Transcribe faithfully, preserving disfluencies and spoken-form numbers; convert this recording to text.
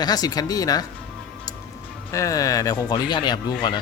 ห้าสิบ candy นะ เออเดี๋ยวผมขออนุญาตแอบดูก่อนนะ